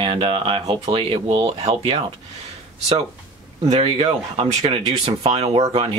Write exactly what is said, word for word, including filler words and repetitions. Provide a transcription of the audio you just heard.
And uh, I hopefully it will help you out. So there you go. I'm just gonna do some final work on